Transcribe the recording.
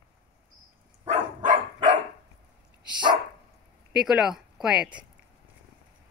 Shh. Piccolo, quiet.